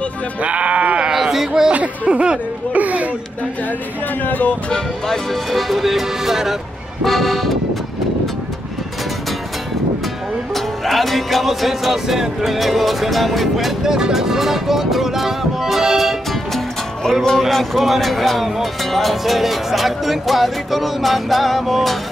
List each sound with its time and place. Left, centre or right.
0.4 s sheep: right
1.1 s a sound: centre
1.7 s speech: right
2.7 s a sound: right
4.2 s speech: left
4.6 s speech: centre
5.5 s speech: centre
7.1 s speech: centre
10.5 s speech: centre
13.8 s speech: centre
16.3 s music: centre
17.4 s speech: centre